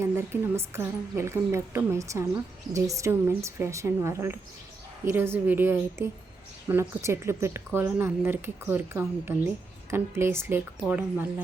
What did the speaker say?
అందరికీ నమస్కారం. Welcome back to my channel Jayashree women's fashion world. ఈరోజు వీడియో అయితే మనకు చెట్లు పెట్టుకోవాలని అందరికీ కోరిక ఉంటుంది, కానీ ప్లేస్ లేకపోవడం వల్ల.